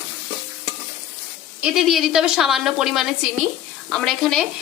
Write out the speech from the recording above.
এতে দিয়ে দিতে হবে সামান্য পরিমাণে চিনি। আমরা এখানে